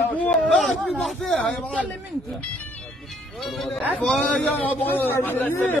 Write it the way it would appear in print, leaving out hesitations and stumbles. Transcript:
بعد بحثها يا معلم. تكلم انت. يا أبو.